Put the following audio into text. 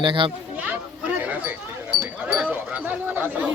นะครับ